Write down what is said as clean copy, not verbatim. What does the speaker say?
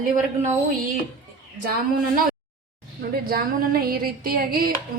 ಅಲ್ಲಿವರೆಗೂ ನಾವು ಈ ಜಾಮೂನನ್ನು ನೋಡಿ, ಜಾಮೂನನ್ನು ಈ ರೀತಿಯಾಗಿ.